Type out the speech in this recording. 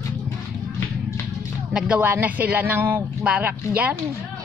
Naggawa na sila ng barak dyan.